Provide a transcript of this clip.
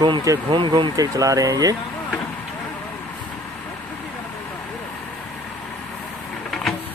घूम घूम के चला रहे हैं ये।